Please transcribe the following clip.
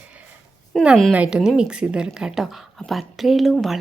നന്നായിട്ടൊന്ന് മിക്സ് ചെയ്തെടുക്കാം കേട്ടോ. അപ്പോൾ അത്രയേ ഉള്ളൂ.